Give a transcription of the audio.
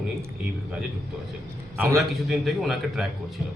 উনি এই কাজে যুক্ত আছেন। আমরা কিছুদিন থেকে ওনাকে ট্র্যাক করছিলাম।